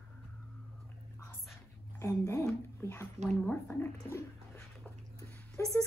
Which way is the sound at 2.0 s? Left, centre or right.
Left.